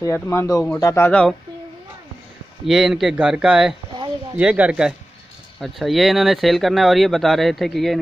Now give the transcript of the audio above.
सेहतमंद हो, मोटा ताज़ा हो। ये इनके घर का है, ये घर का है। अच्छा, ये इन्होंने सेल करना है और ये बता रहे थे कि ये।